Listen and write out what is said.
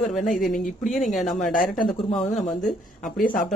வேணா இது நீங்க இப்படியே நீங்க நம்ம டைரக்டா அந்த குருமா வந்து நம்ம வந்து அப்படியே சாப்பிட்டோம்.